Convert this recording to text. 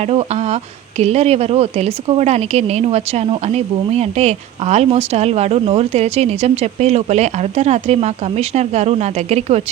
ఆ కిల్లర్ ఎవరో తెలుసుకోవడానికి నేను వచ్చాను అని భూమి అంటే, ఆల్మోస్ట్ ఆల్ వాడు నోరు తెరిచి నిజం చెప్పే లోపలే అర్ధరాత్రి మా కమిషనర్ గారు నా దగ్గరికి వచ్చి.